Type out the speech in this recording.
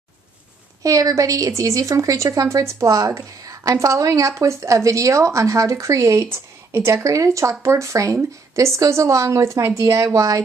Hey everybody, it's Easy from Creature Comforts blog. I'm following up with a video on how to create a decorated chalkboard frame. This goes along with my DIY.